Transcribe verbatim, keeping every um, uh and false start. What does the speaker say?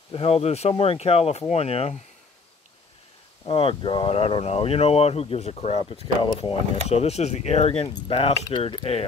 The hell, there's somewhere in California. Oh God, I don't know. You know what? Who gives a crap? It's California. So this is the Arrogant Bastard Ale.